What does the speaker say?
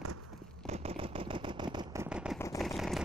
(no speech)